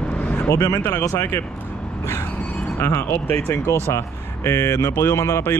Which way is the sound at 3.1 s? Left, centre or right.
Left.